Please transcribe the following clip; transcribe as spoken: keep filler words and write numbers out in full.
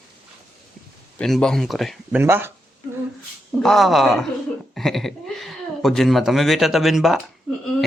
બેન બા શું કરે? બેન બા, આ પૂજનમાં તમે બેઠા હતા બેન બા?